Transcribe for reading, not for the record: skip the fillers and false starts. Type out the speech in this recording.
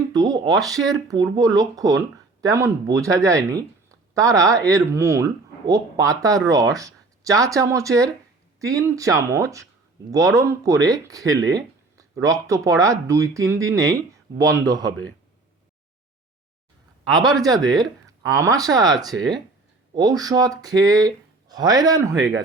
কিন্তু অর্শের পূর্ব লক্ষণ তেমন বোঝা যায়নি, তারা এর মূল ও পাতার রস চা চামচের 3 চামচ গরম করে খেলে রক্ত পড়া 2-3 দিনেই বন্ধ হবে। আবার যাদের আমাশা আছে, ঔষধ খেয়ে হয়রান হয়ে গেছে।